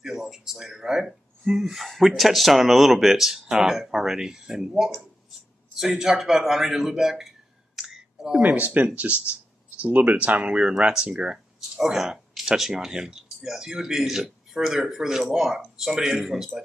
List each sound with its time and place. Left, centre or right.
0.0 s a man's voice: centre
8.4 s speech: right
10.4 s speech: centre